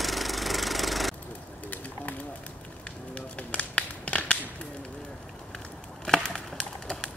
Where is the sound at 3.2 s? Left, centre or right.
Left.